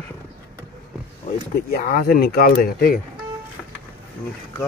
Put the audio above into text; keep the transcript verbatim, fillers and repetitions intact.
और इसको यहाँ से निकाल देगा, ठीक है। निकाल।